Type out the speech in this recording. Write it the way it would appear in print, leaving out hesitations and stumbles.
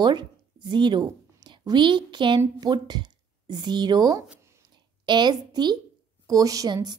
0. We can put 0 as the quotients.